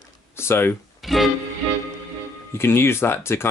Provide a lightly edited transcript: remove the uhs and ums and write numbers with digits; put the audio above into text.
So you can use that to kind